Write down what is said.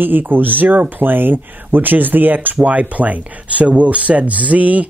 equals 0 plane, which is the xy plane. So we'll set z